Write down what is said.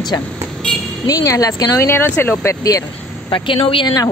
Niñas, las que no vinieron se lo perdieron. ¿Para qué no vienen a